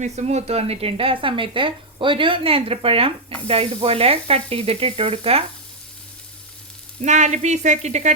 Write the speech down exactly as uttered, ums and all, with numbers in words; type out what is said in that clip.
കിസ്മിസ് മൂത്ത് വന്നിട്ടുണ്ട്. ആ സമയത്ത് ഒരു നേന്ത്രപ്പഴം ഇതാ ഇതുപോലെ കട്ട് ചെയ്തിട്ട് ഇട്ട് കൊടുക്കുക. നാല് പീസാക്കിയിട്ട്.